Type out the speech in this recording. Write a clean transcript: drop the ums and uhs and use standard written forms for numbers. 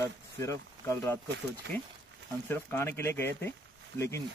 सिर्फ कल रात को सोच के हम सिर्फ खाने के लिए गए थे, लेकिन।